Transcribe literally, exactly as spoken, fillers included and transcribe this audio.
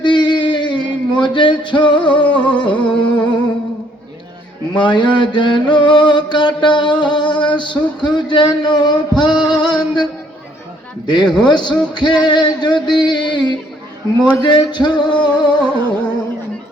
Moses, মায়া যেন কাটা, সুখ যেন ফাঁদ, দেহ সুখে যদি মজেছ।